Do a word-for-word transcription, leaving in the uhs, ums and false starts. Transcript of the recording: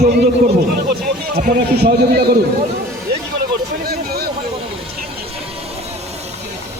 অনুরোধ করব, আপনারা একটু সহযোগিতা করুন।